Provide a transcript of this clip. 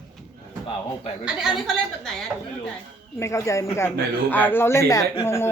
เปล่าเขาแปด อันนี้เขาเล่นแบบไหนอ่ะหนูไม่เข้าใจ ไม่เข้าใจเหมือนกัน ไม่รู้ เราเล่นแบบงง